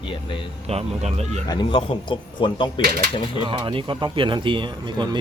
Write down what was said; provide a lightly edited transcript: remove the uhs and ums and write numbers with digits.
เอียดเลย ก็เหมือนกันละเอียด อันนี้มันก็คงก็ควรต้องเปลี่ยนแล้วใช่ไหม อ๋ออันนี้ก็ต้องเปลี่ยนทันทีฮะไม่ควรไม่